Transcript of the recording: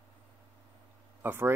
Afraid.